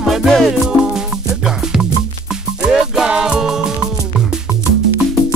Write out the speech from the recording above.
Manero. Ega. Ega o.